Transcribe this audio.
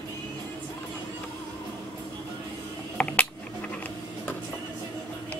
(no speech)